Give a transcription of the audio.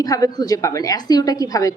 কিভাবে খুঁজে পাবেন, এসইওটা কিভাবে।